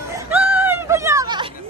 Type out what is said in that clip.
Ay, mi coñada.